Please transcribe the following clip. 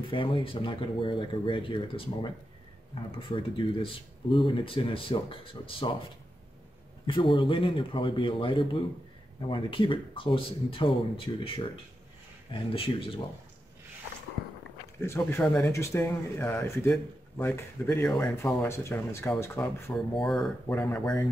Family, so I'm not going to wear like a red here at this moment. I prefer to do this blue, and it's in a silk, so it's soft. If it were a linen, it'd probably be a lighter blue. I wanted to keep it close in tone to the shirt and the shoes as well. I just hope you found that interesting. If you did, like the video and follow us at Gentleman Scholars Club for more What Am I Wearing?